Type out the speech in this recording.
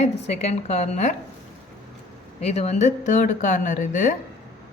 இது second corner, இது வந்து தேர்டு கார்னர் இது.